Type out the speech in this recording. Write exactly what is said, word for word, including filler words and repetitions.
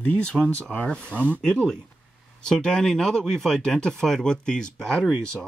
These ones are from Italy. So Danny, now that we've identified what these batteries are,